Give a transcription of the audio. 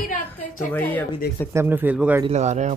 तो भाई अभी देख सकते हैं अपने फेसबुक आईडी लगा रहे हैं।